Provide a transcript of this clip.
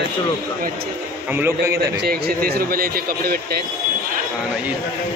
हम लोग का किधर है? 130 रुपयाला इथे कपडे भेटत आहेत. हा नाही.